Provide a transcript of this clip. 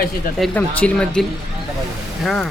एकदम चिलमधील. हां.